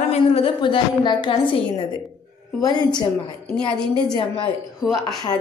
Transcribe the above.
എന്നുള്ളത് പുതുതായി ഉണ്ടാക്കുകയാണ് ചെയ്യുന്നത്. വൽ ജമാ, ഇനി അതിന്റെ ജമാ ഹുവ.